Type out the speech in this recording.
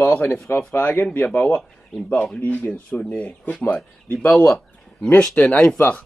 Auch eine Frau fragen, wir Bauer im Bauch liegen, so ne. Guck mal, die Bauer möchten einfach.